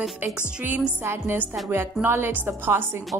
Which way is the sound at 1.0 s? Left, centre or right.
Right.